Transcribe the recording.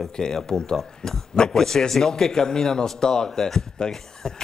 Che appunto non che camminano storte, perché.